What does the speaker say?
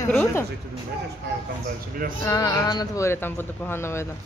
Круто? Лежить один, бачиш, а там далі. Біля А на дворі там буде погано видно.